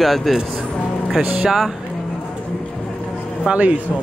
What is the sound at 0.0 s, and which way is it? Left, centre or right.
Speech, centre.